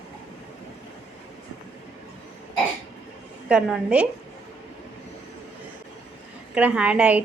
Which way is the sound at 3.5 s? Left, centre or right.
Centre.